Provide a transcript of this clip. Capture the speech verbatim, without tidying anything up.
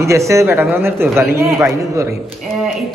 Just പെട്ടെന്ന് വന്നിട്ട് തീർത്താ, അല്ലെങ്കിൽ ഇനി അതിന് പറയും. ഏഹ്.